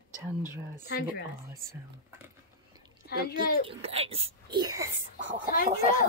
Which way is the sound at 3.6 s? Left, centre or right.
Centre.